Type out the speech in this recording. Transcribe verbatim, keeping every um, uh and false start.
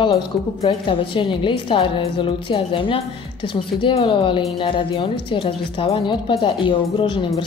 U sklopu projekta Večernjeg lista Rezolucija Zemlja, te smo sudjelovali i na radionici o razvrstavanju otpada i o ugroženim vrstama.